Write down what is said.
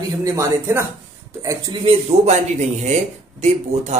हमने माने थे ना, तो एक्चुअली में दो बाइनरी नहीं है, they both.